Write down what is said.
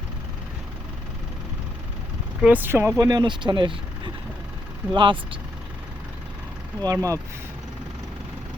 Cruise সমাপনী অনুষ্ঠানের last warm up.